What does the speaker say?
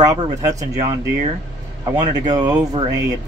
Robert with Hudson John Deere. I wanted to go over a